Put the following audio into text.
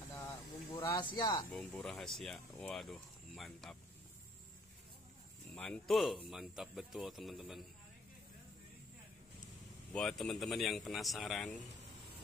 Ada bumbu rahasia. Bumbu rahasia. Waduh, mantap. Mantul, mantap betul teman-teman. Buat teman-teman yang penasaran.